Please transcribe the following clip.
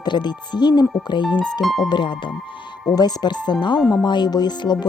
Традиційним українським обрядом. Увесь персонал Мамаєвої Слободи.